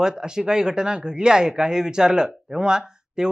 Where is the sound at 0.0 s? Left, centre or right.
Centre.